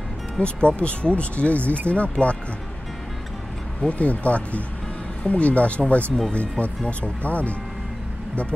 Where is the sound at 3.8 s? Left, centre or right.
Left.